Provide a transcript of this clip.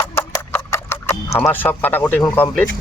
হামার সব কাটাকুটি এখন কমপ্লিট।